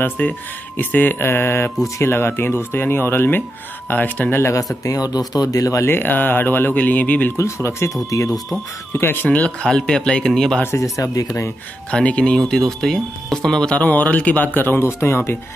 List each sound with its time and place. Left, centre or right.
0.0 s speech: left
4.8 s speech: left
5.9 s speech: left
7.3 s speech: left
9.0 s speech: left; by 10.6 s centre
10.6 s speech: left
11.9 s speech: centre; by 15.3 s left